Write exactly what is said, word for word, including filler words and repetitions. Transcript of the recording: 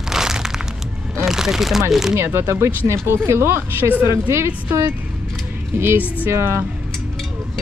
Это какие-то маленькие. Нет, вот обычные полкило, шесть сорок девять стоит. Есть...